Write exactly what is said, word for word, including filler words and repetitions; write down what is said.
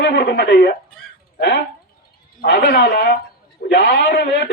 கொடுக்க மாட்டீங்க. ஆ? அதனால யாரும் ஓட்டு.